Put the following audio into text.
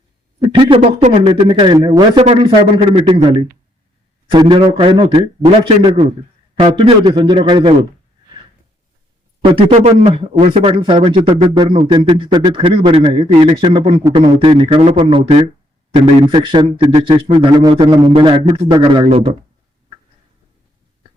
ठीक आहे, बघतो म्हणले. त्यांनी काय नाही. वळसे पाटील साहेबांकडे मिटिंग झाली. संजयराव काळे नव्हते, गुलाब शेंडेकर होते. हा, तुम्ही होते, संजयराव काळे साहेब होते. पण तिथं पण वळसे पाटील साहेबांची तब्येत बरी नव्हती आणि त्यांची तब्येत खरीच बरी नाही. ते इलेक्शनला पण कुठं नव्हते, निकालाला पण नव्हते. त्यांना इन्फेक्शन त्यांच्या चेस्टमध्ये झाल्यामुळे त्यांना मुंबईला ॲडमिट सुद्धा करायला लागलं होतं.